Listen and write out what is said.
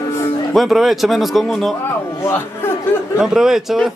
Buen provecho, menos con uno. Buen provecho.